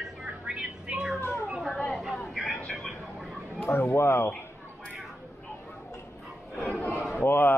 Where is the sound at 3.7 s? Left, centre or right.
Left.